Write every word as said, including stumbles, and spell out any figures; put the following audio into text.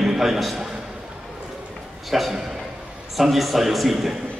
迎えました。しかしさんじゅっさいを過ぎて。